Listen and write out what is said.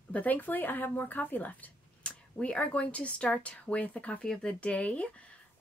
But thankfully I have more coffee left. We are going to start with the coffee of the day.